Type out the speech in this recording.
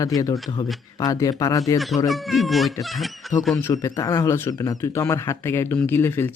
দিয়ে ধরতে হবে, পা দিয়ে পাড়া দিয়ে ধরে দিব একটা টান, তখন ছুটবে, তা না হলে ছুটবে না। তুই তো আমার হাতটাকে একদম গিলে ফেলছিস।